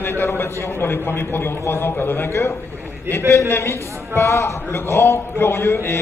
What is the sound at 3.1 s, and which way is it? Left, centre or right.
A man's voice, left.